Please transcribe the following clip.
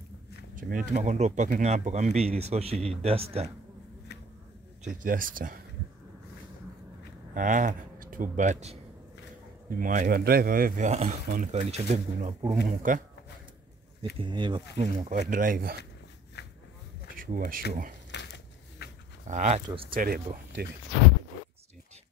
Chimene timakonda kupakingapo kambiri, so chi duster. Chi duster. Ah, too bad. Ni mwayi wa driver weve aoneka wali chabe bwino, wapulumuka. Wapulumuka wa driver. Sure, sure. Ah, it was terrible, terrible accident.